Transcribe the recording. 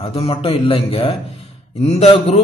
அது மட்டும் இல்லைங்க, இந்த குரூப்.